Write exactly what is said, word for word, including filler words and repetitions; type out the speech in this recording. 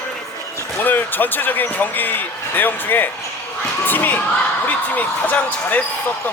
오늘 전체적인 경기 내용 중에 팀이 우리 팀이 가장 잘했었던.